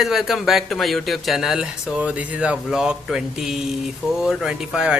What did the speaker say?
Welcome back to my YouTube channel. So this is a vlog 24, 25, I